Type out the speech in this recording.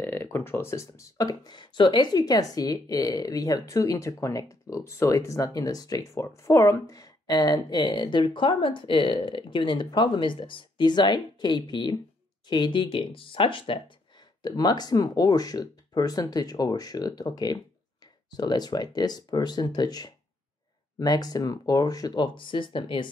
control systems. Okay, so as you can see, we have two interconnected loops, so it is not in a straightforward form. And the requirement given in the problem is this: design KP, KD gains such that the maximum overshoot, percentage overshoot, okay, so let's write this, percentage maximum overshoot of the system is